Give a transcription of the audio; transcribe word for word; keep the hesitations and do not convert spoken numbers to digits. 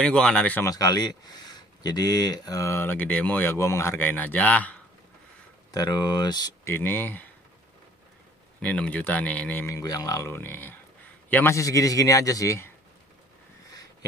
Ini gua nggak narik sama sekali. Jadi eh, lagi demo ya, gua menghargain aja. Terus ini ini enam juta nih, ini minggu yang lalu nih. Ya masih segini-segini aja sih.